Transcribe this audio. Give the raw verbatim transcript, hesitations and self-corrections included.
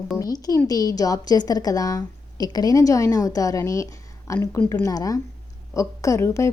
మీకేంటి, జాబ్ చేస్తారు కదా, ఎక్కడైనా జాయిన్ అవుతారని అనుకుంటున్నారా? ఒక్క రూపాయి.